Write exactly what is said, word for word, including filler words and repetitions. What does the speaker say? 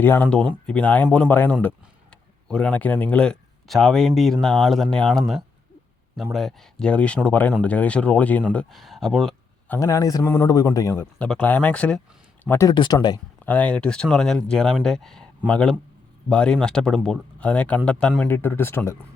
ശരിയാണെന്ന് തോന്നും. ഈ വിനായകൻ പോലും പറയുന്നുണ്ട്, ഒരു കണക്കിന് നിങ്ങൾ ചാവേണ്ടിയിരുന്ന ആൾ തന്നെയാണെന്ന് നമ്മുടെ ജഗദീഷിനോട് പറയുന്നുണ്ട്. ജഗദീഷ് ഒരു റോൾ ചെയ്യുന്നുണ്ട്. അപ്പോൾ അങ്ങനെയാണ് ഈ സിനിമ മുന്നോട്ട് പോയിക്കൊണ്ടിരിക്കുന്നത്. അപ്പോൾ ക്ലൈമാക്സിൽ മറ്റൊരു ട്വിസ്റ്റുണ്ടേ. അതായത് ട്വിസ്റ്റ് എന്ന് പറഞ്ഞാൽ ജയറാമിന്റെ മകളും ഭാര്യയും നഷ്ടപ്പെടുമ്പോൾ അതിനെ കണ്ടെത്താൻ വേണ്ടിയിട്ടൊരു ട്വിസ്റ്റുണ്ട്.